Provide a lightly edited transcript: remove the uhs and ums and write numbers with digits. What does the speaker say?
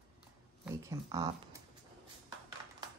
Wake him up.